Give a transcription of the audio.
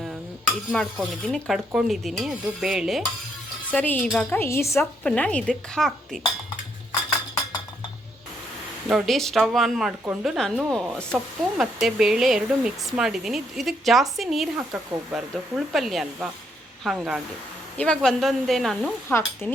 ಇದು ಮಾಡ್ಕೊಂಡಿದ್ದೀನಿ, ಕಡ್ಕೊಂಡಿದ್ದೀನಿ ಅದು ಬೇಳೆ. ಸರಿ, ಇವಾಗ ಈ ಸೊಪ್ಪನ್ನ ಇದಕ್ಕೆ ಹಾಕ್ತೀನಿ. ನೋಡಿ, ಸ್ಟವ್ ಆನ್ ಮಾಡಿಕೊಂಡು ನಾನು ಸೊಪ್ಪು ಮತ್ತು ಬೇಳೆ ಎರಡು ಮಿಕ್ಸ್ ಮಾಡಿದ್ದೀನಿ. ಇದಕ್ಕೆ ಜಾಸ್ತಿ ನೀರು ಹಾಕಕ್ಕೆ ಹೋಗಬಾರ್ದು, ಹುಳುಪಲ್ಯ ಅಲ್ವಾ, ಹಾಗಾಗಿ. ಇವಾಗ ಒಂದೊಂದೇ ನಾನು ಹಾಕ್ತೀನಿ.